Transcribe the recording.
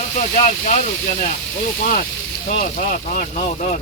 304, 4 રૂપિયા ને બોલું, 5, 6, 7, 8, 9, 10.